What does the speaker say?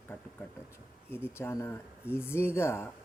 కట్టు కట్టచ్చు. ఇది చాలా ఈజీగా.